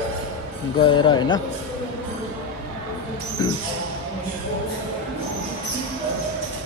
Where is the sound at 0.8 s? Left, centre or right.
Centre.